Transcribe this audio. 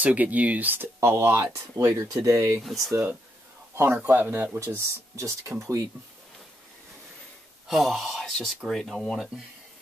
Also get used a lot later today. It's the Hohner clavinet, which is just complete. Oh, it's just great, and I want it.